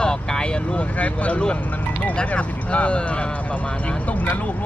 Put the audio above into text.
ออกไกลอะล่วง ใช้ ยิงไปแล้วล่วง มันลูกไม่ได้ประสิทธิภาพ ประมาณนั้น ยิงตุ้มแล้วลูก